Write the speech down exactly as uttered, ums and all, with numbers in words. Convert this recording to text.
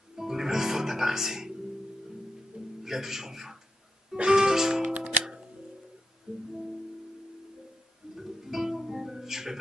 Une nouvelle faute apparaissait. Il y a toujours une faute. Toujours. Je peux